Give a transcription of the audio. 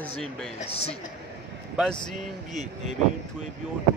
Bazimba ensi, bazimbye ebintu.